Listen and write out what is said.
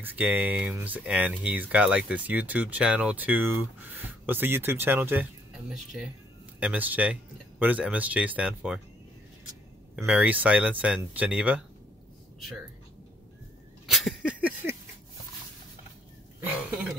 Games, and he's got like this YouTube channel too. What's the YouTube channel, Jay? MSJ. MSJ? Yeah. What does MSJ stand for? Mary, Silence, and Geneva? Sure.